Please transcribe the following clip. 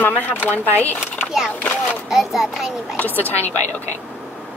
Mama have one bite? Yeah, one. It's a tiny bite. Just a tiny bite, okay.